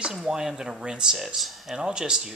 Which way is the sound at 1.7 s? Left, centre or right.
Centre.